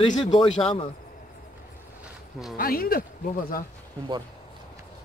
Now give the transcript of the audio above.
3:02 já, mano. Ainda? Vamos vazar. Vambora.